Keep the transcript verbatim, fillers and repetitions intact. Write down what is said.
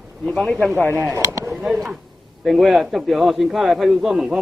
你帮你添菜呢？电话啊，接著吼，先敲来派出所问看。